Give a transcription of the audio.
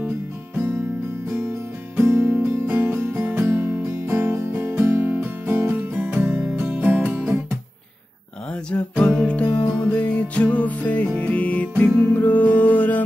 आज पल्टाउँदैछु फेरि तिम्रो।